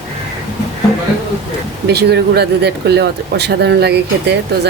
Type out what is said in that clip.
বেশি করে গুঁড়া দুধ অ্যাড করলে অসাধারণ লাগে খেতে। তো।